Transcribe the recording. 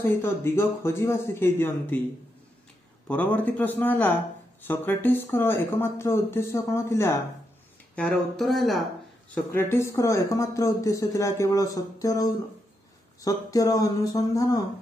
ସହିତ ଦିଗ ଖୋଜିବା ଶିଖେଇ ଦିଅନ୍ତି। ପରବର୍ତ୍ତୀ ପ୍ରଶ୍ନ ହେଲା, ସକ୍ରେଟିସ୍ଙ୍କର ଏକମାତ୍ର ଉଦ୍ଦେଶ୍ୟ କ'ଣ ଥିଲା? ଏହାର ଉତ୍ତର ହେଲା, ସକ୍ରେଟିସ୍ଙ୍କର ଏକମାତ୍ର ଉଦ୍ଦେଶ୍ୟ ଥିଲା କେବଳ ସତ୍ୟର ଅନୁସନ୍ଧାନ।